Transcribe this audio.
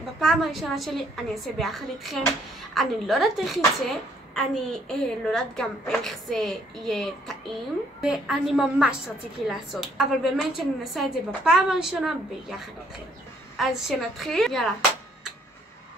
בפעם הראשונה שלי אני אעשה ביחד איתכם. אני לא יודעת איך יצא, אני לא יודעת גם איך זה יהיה טעים, ואני ממש רציתי לעשות, אבל באמת שאני מנסה את זה בפעם הראשונה ביחד איתכם. אז שנתחיל, יאללה.